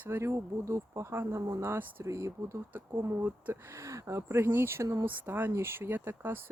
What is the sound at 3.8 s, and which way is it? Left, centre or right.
Speech, right.